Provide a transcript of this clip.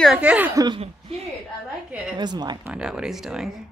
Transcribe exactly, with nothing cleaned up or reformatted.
You reckon? Cute, I like it. Where's Mike? Find out what he's doing.